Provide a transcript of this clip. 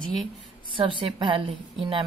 सबसे पहले।